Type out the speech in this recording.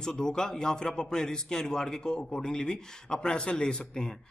का, या फिर आप अपने रिस्क या रिवार्ड के अकॉर्डिंगली भी अपना एसएल ले सकते हैं।